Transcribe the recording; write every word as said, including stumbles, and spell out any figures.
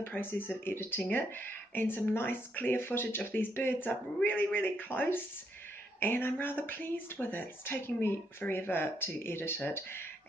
The process of editing it, and some nice clear footage of these birds up really, really close, and I'm rather pleased with it. It's taking me forever to edit it.